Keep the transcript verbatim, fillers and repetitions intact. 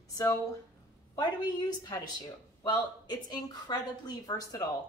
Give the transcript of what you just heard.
So why do we use pâte à choux? Well, it's incredibly versatile.